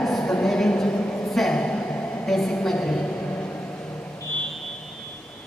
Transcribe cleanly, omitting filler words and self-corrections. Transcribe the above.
109 С. 10 метрів.